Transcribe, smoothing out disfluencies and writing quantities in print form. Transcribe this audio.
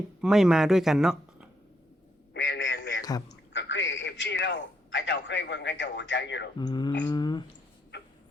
ไม่มาด้วยกันเนาะ แม่นแม่นแม่น ครับ ก็เคย FC เราเขาเจ้าเคยเบิ่งเขาเจ้ารู้จักอยู่หรอก อืม